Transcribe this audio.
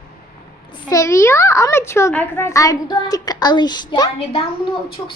Seviyor ama çok Arkadaşlar, bu da artık alıştı. Yani ben bunu çok